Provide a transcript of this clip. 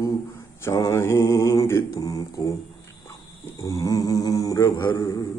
चाहेंगे तुमको उम्र भर।